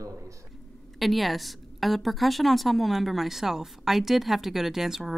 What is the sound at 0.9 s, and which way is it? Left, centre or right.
A woman's voice, centre.